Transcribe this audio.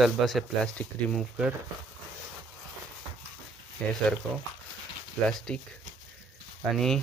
चल बस, हे plastic remove कर, हे सारको प्लास्टीक. आनी.